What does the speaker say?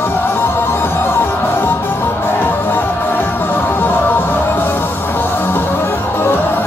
(no speech)